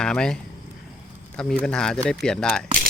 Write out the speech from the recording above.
หาไหม ถ้ามีปัญหาจะได้เปลี่ยนได้